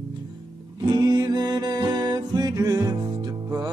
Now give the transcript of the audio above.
Even if we drift apart.